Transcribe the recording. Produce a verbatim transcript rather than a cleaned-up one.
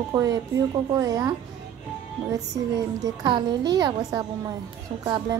Kokoye, pur kokoye an. M retire, m dekale li, apre sa pou mwen, sou ka blend.